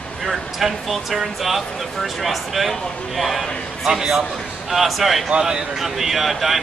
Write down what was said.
We were 10 full turns off in the first race today. And on the uppers. Sorry, on the diamond.